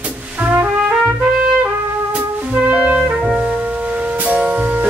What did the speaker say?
(no speech)